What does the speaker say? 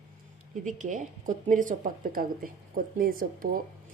ಇದಕ್ಕೆ ಕೊತ್ತಂಬರಿ ಸೊಪ್ಪು ಹಾಕಬೇಕಾಗುತ್ತೆ. ಕೊತ್ತಂಬರಿ ಸೊಪ್ಪು.